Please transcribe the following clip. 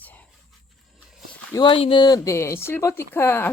이 아이는 네, 실버티카.